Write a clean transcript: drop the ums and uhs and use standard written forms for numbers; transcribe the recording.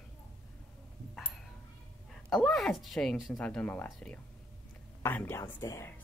A lot has changed since I've done my last video. I'm downstairs.